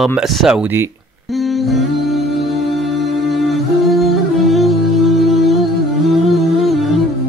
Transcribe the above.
السعودي.